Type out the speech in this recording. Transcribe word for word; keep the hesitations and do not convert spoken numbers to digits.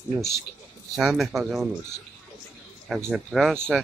Nóżki. Same chodzą nóżki. Także proszę.